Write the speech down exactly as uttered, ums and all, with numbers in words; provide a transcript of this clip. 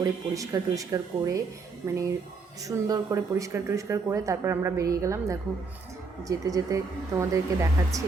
করে পরিষ্কার টরিষ্কার করে, মানে সুন্দর করে পরিষ্কার টরিষ্কার করে তারপর আমরা বেরিয়ে গেলাম। দেখো, যেতে যেতে তোমাদেরকে দেখাচ্ছি।